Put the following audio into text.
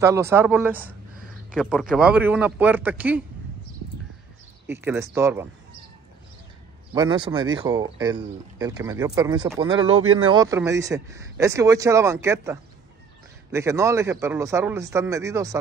Los árboles, que porque va a abrir una puerta aquí y que le estorban. Bueno, eso me dijo el que me dio permiso a ponerlo. Luego viene otro y me dice, es que voy a echar la banqueta. Le dije, no, le dije, pero los árboles están medidos.